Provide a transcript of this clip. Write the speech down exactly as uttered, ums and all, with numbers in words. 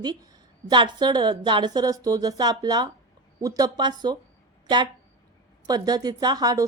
जाडसर जाडसर असतो, जसा आपला उत्तप्पा असतो त्या पद्धतीचा हा डोसा.